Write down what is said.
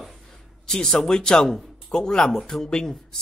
Chị sống với chồng cũng là một thương binh.